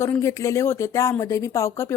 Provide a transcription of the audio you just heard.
करून घेतलेले होते. त्यामध्ये मी पाव कप.